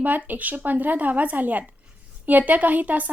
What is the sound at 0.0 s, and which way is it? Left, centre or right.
Speech, right.